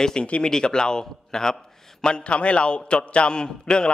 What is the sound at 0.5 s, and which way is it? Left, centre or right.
A man's voice, centre.